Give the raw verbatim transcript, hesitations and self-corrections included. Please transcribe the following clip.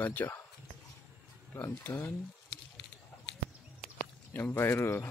Gajah Kelantan yang viral.